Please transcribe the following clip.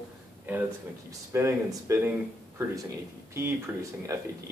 And it's going to keep spinning and spinning, producing ATP, producing FADH.